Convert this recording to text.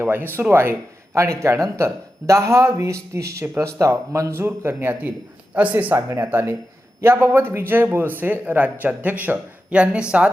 कार्यवाही सुरू आहे आणि त्यानंतर 10, 20, 30चे प्रस्ताव मंजूर करण्यात येईल असे सांगण्यात आले. याबाबत विजय बोरसे, राज्याध्यक्ष यांनी 7.